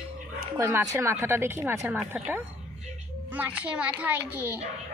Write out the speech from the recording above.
কই মাছের মাথাটা দেখি, মাছের মাথাটা। মাছের মাথা এই যে।